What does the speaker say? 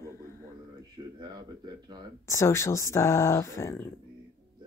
social stuff and